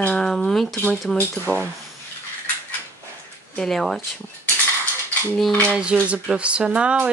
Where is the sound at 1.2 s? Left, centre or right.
Left.